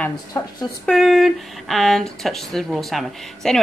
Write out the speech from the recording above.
Touch the spoon and touch the raw salmon. So anyway.